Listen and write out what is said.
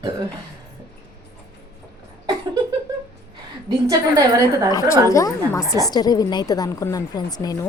దించకుండా ఎవరైతే తాగుతారో యాక్చువల్గా మా సిస్టరే విన్ అవుతుంది అనుకున్నాను ఫ్రెండ్స్ నేను.